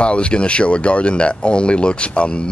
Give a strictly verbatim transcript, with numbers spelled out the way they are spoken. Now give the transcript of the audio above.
I was gonna show a garden that only looks amazing.